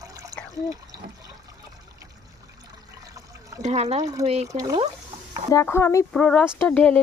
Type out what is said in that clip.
ঢালা হয়ে গেল। দেখো আমি পুরো রসটা ঢেলে।